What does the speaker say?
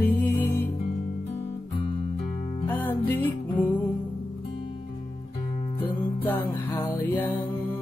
Adikmu tentang hal yang